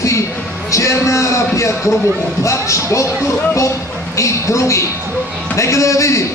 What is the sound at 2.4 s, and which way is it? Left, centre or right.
Speech, left.